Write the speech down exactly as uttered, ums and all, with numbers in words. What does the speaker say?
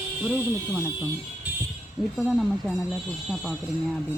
உறவுகளுக்கு வணக்கம். இப்போ தான் நம்ம சேனலை புதுசாக பார்க்குறீங்க அப்படின்னா.